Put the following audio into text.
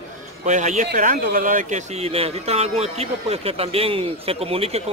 Pues allí esperando, ¿verdad? De que si necesitan algún equipo, pues que también se comunique con